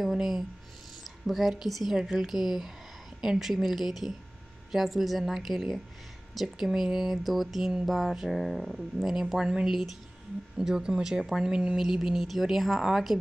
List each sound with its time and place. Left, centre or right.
0.0 s a woman's voice: centre
10.6 s speech: centre